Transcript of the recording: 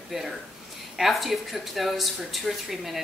Bitter. After you've cooked those for 2 or 3 minutes,